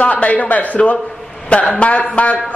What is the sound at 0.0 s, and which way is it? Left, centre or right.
Speech, left.